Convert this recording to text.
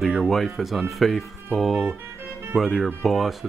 Your wife is unfaithful, whether your boss